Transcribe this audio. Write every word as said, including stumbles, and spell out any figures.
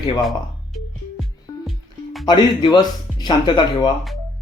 ठेवावा. अडीच दिवस शांतता ठेवा.